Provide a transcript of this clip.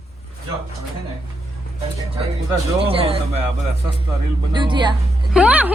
જો હવે છે ને બધા જોવો છો તમે આ બધા સસ્તા રીલ બનાવો. દુધિયા.